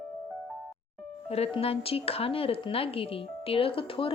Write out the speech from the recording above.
रत्नांची खाण रत्नागिरी, टिळक थोर.